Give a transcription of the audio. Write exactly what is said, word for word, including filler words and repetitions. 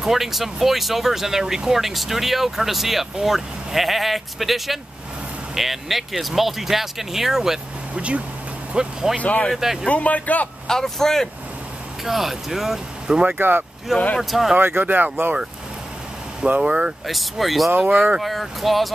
Recording some voiceovers in their recording studio, courtesy of Ford Expedition. And Nick is multitasking here with, would you quit pointing Sorry. Me at that? Boom mic up, out of frame. God, dude. Boom mic up. Do that one more time. All right, go down, lower. Lower. I swear, you lower. See the vampire claws.